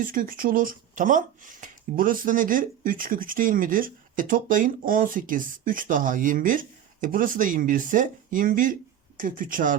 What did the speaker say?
Kök 3 olur. Tamam. Burası da nedir? 3 kök 3 değil midir? Toplayın 18, 3 daha 21. Burası da 21 ise 21 kök 3.